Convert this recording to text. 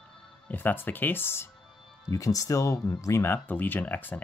If that's the case, you can still remap the Legion X and